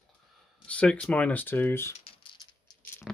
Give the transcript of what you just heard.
6 minus 2s.